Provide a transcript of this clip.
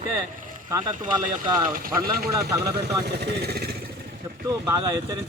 Contract వాళ్ళ యొక్క బండ్లను కూడా తగలబెడతామని చెప్పి చెప్తూ బాగా హెచ్చరించ.